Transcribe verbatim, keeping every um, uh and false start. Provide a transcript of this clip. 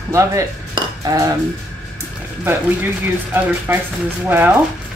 Love it. Um, but we do use other spices as well.